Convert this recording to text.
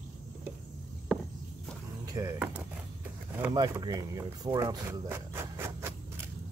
Okay, now the microgreen, you got 4 ounces of that.